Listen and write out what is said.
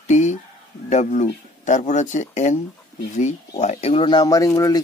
T W, তারপর আছে N V Y. এগুলো নাম্বারিংগুলো।